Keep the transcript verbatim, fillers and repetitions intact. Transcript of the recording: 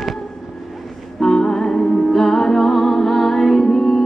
I've got all I need.